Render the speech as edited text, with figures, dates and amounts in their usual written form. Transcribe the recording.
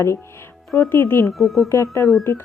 প্রতিদিন কুকুরকে একটা রুটি।